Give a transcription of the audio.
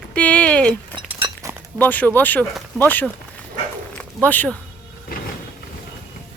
তে বসো বসো বসো বসো।